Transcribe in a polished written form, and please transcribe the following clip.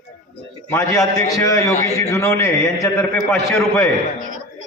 माजी अध्यक्ष योगीजी जुनवणे यांच्यातर्फे 500 रुपये.